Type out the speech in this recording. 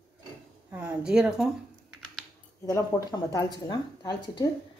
ஜீரகம் இதெல்லாம் போட்டு நம்ம தாளிச்சிக்கலாம். தாளிச்சிட்டு.